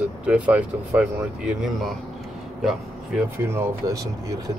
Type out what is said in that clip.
250 of 500 uur nie, maar ja, weer 4.500 uur.